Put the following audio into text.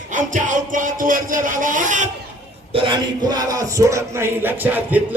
आमच्या अवकातवर जर आलात तर आम्ही कुणाला सोडत नाही, लक्षात घेतलं.